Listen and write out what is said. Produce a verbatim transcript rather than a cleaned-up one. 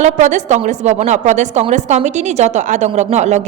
Pradesh Congress Bhavan Pradesh Congress Committee ni joto adongrokno logi।